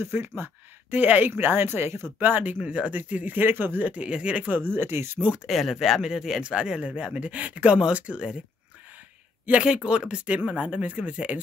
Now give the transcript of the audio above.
Følt mig. Det er ikke mit eget ansvar, jeg ikke har fået børn, ikke, og jeg skal heller ikke få at vide, at det er smukt, at jeg lader være med det, og det er ansvarligt, at jeg lader være med det. Det gør mig også ked af det. Jeg kan ikke gå rundt og bestemme, om andre mennesker vil tage ansvar.